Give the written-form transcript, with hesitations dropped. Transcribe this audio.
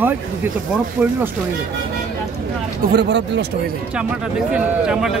হয়, দ্বিতীয়ত বরফ পড়লে নষ্ট হয়ে যায়, উপরে বরফ দিলে নষ্ট হয়ে যায়। চামড়াটা দেখছেন, চামড়াটা।